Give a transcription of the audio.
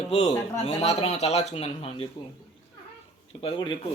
చెప్పు, నువ్వు మాత్రం చల్లార్చుకుంది అంటున్నాను. చెప్పు చెప్పు, అది కూడా చెప్పు.